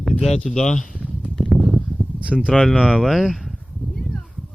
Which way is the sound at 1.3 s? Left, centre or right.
Centre.